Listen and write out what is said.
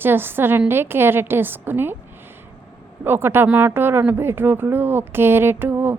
చేస్తానండి. క్యారెట్ వేసుకుని ఒక టమాటో, 2 బీట్రూట్లు, ఒక క్యారెట్.